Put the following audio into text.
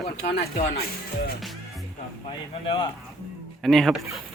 กดเข้าหน้าจอหน่อย ไปนั่นแล้วอ่ะ อันนี้ครับ